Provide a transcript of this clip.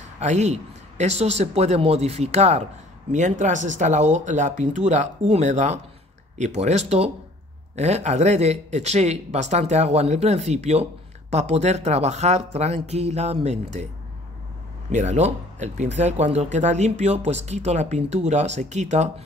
Ahí, eso se puede modificar mientras está la pintura húmeda, y por esto, adrede eché bastante agua en el principio para poder trabajar tranquilamente. Míralo, el pincel cuando queda limpio, pues quito la pintura, se quita.